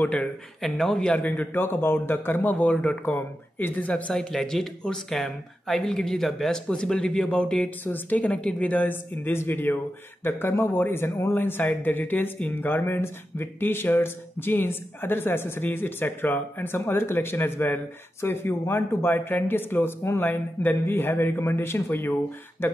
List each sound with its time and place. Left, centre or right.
0.0 s a woman's voice: left
0.6 s speech: centre
1.1 s speech: left
2.5 s a woman's voice: left
3.1 s a woman's voice: left
4.2 s speech: centre
7.8 s a woman's voice: left